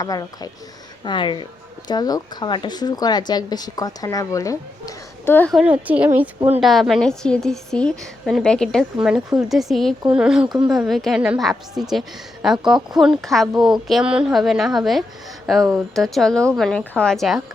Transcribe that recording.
আবারও খাই। আর চলো খাওয়াটা শুরু করা যাক বেশি কথা না বলে। তো এখন হচ্ছে আমি স্পুনটা মানে ছিঁড়ে দিচ্ছি, মানে প্যাকেটটা মানে খুলতেছি কোনো রকমভাবে, কেন ভাবছি যে কখন খাবো, কেমন হবে না হবে। তো চলো মানে খাওয়া যাক।